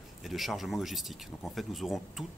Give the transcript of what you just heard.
et de chargement logistique. Donc en fait, nous aurons toutes